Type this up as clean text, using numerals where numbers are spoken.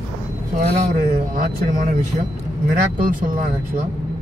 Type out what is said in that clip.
So அதெல்லாம் ஒரு ஆச்சரியமான விஷயம், மிராக்கிள்னு சொல்லலாம் ஆக்சுவலாக.